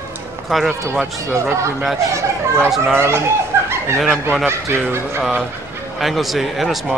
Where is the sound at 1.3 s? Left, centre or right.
Right.